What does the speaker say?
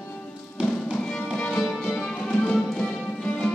(no speech)